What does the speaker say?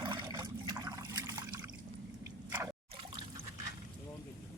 (no speech)